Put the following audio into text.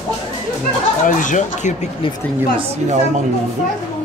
Ayrıca kirpik liftingimiz yine Alman ürünüdür.